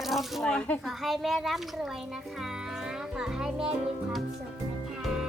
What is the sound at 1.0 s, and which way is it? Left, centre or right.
Speech, centre.